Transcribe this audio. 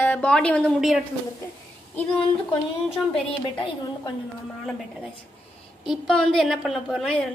பாடி வந்து முடியிற இடத்துல வந்துருக்கு. இது வந்து கொஞ்சம் பெரிய பெட்டா, இது வந்து கொஞ்சம் நார்மலான பெட்டா கைஸ். இப்போ வந்து என்ன பண்ண போகிறோம்னா, இதை.